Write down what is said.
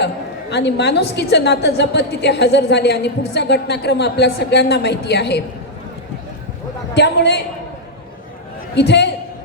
आणि माणुसकीचं नातं जपत तिथे हजर झाले आणि पुढचा घटनाक्रम आपल्या सगळ्यांना माहिती आहे. त्यामुळे इथे.